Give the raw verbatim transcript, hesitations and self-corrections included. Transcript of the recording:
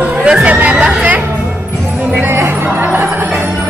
Udah siap nembak, Ceh?